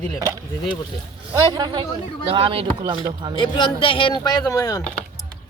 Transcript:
দিলে যে পড়ছে। দেখো, আমি একটু খুললাম, দেখো আমি। এভরিওয়ান দেখেন, পাই যাবো এখন।